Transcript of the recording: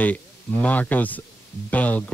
Marcus Belgrave.